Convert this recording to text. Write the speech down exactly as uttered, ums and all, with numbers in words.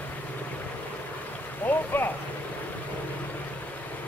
Over.